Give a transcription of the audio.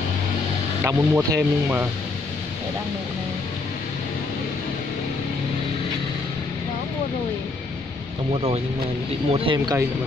Đang muốn mua thêm nhưng mà đang nụ này. Nó mua rồi. Nó mua rồi nhưng mà định mua thêm cây nữa.